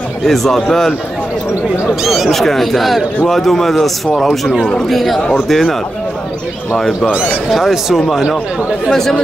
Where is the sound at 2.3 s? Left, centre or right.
Centre.